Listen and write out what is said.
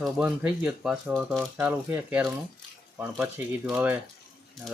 તો બંધ થઈ ગયો, પાછો તો ચાલુ છે કેરનું, પણ પછી કીધું હવે.